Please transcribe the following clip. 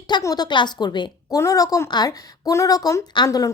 ঠিকঠাক মতো ক্লাস করবে, কোনো রকম আর কোনো রকম আন্দোলন।